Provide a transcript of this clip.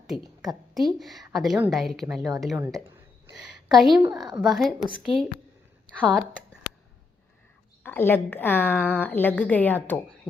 കത്തി അതിലുണ്ടായിരിക്കുമല്ലോ, അതിലുണ്ട്. കഹീം വഹ ഉസ്കി ഹാത്ത് ലഗ് ഗയാത്തോ.